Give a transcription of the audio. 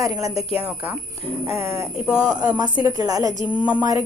കാര്യങ്ങൾ എന്തൊക്കെയാണെന്ന് നോക്കാം. ഇപ്പോൾ മസിലൊക്കെയുള്ള അല്ലെ ജിമ്മന്മാരെ.